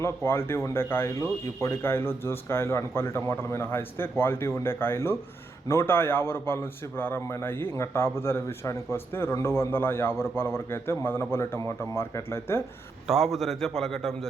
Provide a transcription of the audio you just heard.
Quality ఉండే కాయలు, ఈ పొడి కాయలు, జ్యూస్ కాయలు, అన్క్వాలిటీ టమాటాలు మినహాయిస్తే క్వాలిటీ ఉండే కాయలు 150 రూపాయల నుంచి ప్రారంభమైనాయి. ఇంకా టాప్ ధర విషయానికి వస్తే 250 రూపాయల వరకు అయితే మదనపల్లి టమాటా మార్కెట్లో అయితే టాప్ ధర అయితే పలకటం.